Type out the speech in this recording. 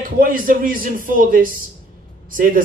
What is the reason for this? Sayyida.